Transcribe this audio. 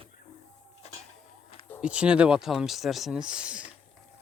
İçine de bakalım isterseniz.